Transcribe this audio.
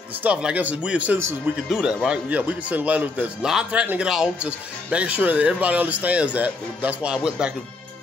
The stuff, and I guess if we as citizens, we can do that, right? Yeah, we can send letters that's not threatening at all, just making sure that everybody understands that. That's why I went back and